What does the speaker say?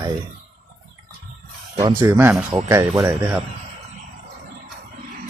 ตอนซื้อมานะเขาไก่บ่ได้เด้อครับ